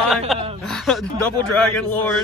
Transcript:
Double Dragon Lord.